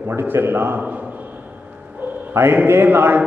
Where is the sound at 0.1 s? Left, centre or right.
Right.